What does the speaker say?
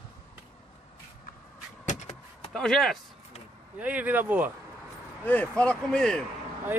Então, Jefferson, e aí, vida boa? Ei, fala comigo. Aí.